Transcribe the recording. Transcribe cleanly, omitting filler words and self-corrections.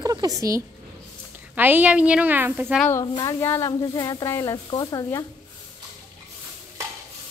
Creo que sí. Ahí ya vinieron a empezar a adornar, ya la muchacha ya trae las cosas ya.